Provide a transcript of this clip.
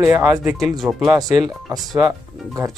आज देखील झोपला असेल असा.